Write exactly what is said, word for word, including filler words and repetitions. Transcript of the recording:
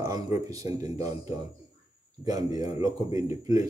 I'm representing downtown Gambia, Lokobe in the place.